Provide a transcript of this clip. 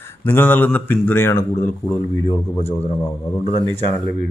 നിങ്ങൾ നൽകുന്ന പിന്തുണയാണ് കൂടുതൽ കൂടുതൽ വീഡിയോകൾക്ക് പ്രചോദനമാകുന്നത്. അതുകൊണ്ട് തന്നെ ഈ ചാനലിലെ വീഡിയോ.